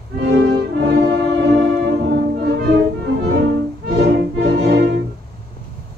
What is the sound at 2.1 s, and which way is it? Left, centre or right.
Music, right.